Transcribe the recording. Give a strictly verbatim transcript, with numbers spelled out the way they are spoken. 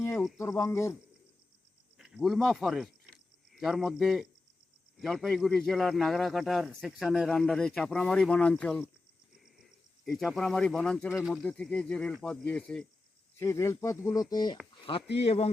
নিয়ে উত্তরবঙ্গের গুলমা ফরেস্ট, যার মধ্যে জলপাইগুড়ি জেলার নাগরাকাটার সেকশনের আন্ডারে চাপড়ামারি বনাঞ্চল, এই চাপড়ামারি বনাঞ্চলের মধ্যে থেকে যে রেলপথ গিয়েছে, সেই রেলপথগুলোতে হাতি এবং